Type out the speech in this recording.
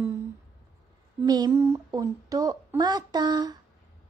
Mim untuk mata.